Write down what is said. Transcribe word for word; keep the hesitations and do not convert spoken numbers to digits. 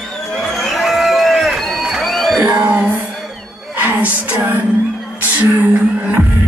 Love has done to me.